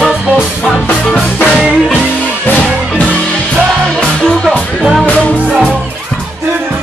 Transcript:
To go.